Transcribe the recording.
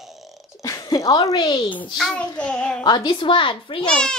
Orange. Oh, this one. Freya.